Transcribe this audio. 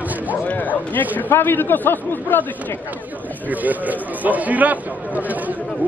Nie krwawi, tylko sos mu z brody ścieka. Do sriracha.